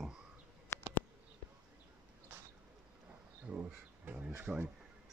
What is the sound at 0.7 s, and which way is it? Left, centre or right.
Bee, left.